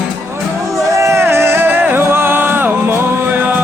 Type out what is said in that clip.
Королева моя.